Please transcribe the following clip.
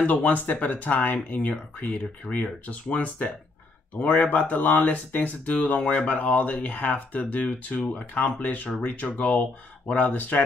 Handle one step at a time in your creative career. Just one step. Don't worry about the long list of things to do. Don't worry about all that you have to do to accomplish or reach your goal. What are the strategies?